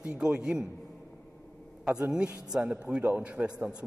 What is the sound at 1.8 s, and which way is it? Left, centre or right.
A man's voice, centre.